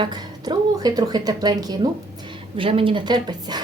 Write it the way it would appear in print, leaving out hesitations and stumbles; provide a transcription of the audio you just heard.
Трохи-трохи тепленький, ну, вже мені не терпиться.